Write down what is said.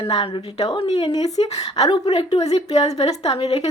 নান রুটিটাও নিয়ে নিয়েছি। আর উপরে একটু ওই যে পেঁয়াজ বেরেস্তা আমি রেখে।